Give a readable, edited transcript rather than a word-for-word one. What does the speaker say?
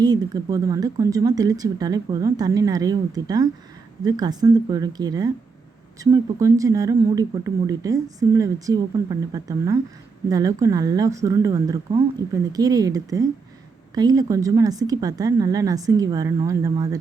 இதுக்கு போதுமானது. கொஞ்சமாக தெளித்து விட்டாலே போதும். தண்ணி நிறைய ஊற்றிட்டா இது கசந்து போயிடும் கீரை. சும்மா இப்போ கொஞ்ச நேரம் மூடி போட்டு மூடிட்டு சிம்மில் வச்சு ஓப்பன் பண்ணி பார்த்தோம்னா இந்த அளவுக்கு நல்லா சுருண்டு வந்திருக்கும். இப்போ இந்த கீரையை எடுத்து கையில் கொஞ்சமாக நசுக்கி பார்த்தா நல்லா நசுங்கி வரணும் இந்த மாதிரி.